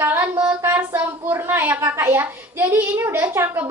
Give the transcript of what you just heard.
Mekar sempurna ya kakak ya. Jadi ini udah cakep.